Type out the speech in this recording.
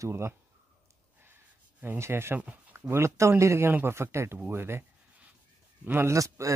കൊടുക്കാം. അതിന് ശേഷം വെളുത്ത വണ്ടിയിലൊക്കെയാണ് പെർഫെക്റ്റായിട്ട് പോവുക. നല്ല.